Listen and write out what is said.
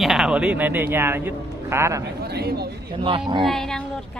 หญ้าบ่รีไหนเนี่ยหญ้าน่ะยึดขานั่น เห็นบ่ เมื่อยนั่งรถไก